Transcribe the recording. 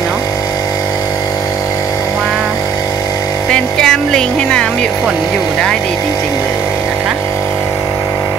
เนาะ เพราะว่า เป็นแก้มลิงให้น้ำอยู่ฝนอยู่ได้ดีจริงๆเลยนะคะ